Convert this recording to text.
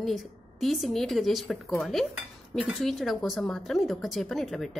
తీసి నీట్గా చేసి పెట్టుకోవాలి. మీకు చూపించడం కోసం మాత్రం ఇది ఒక్క చేపని ఇట్లా పెట్టాను.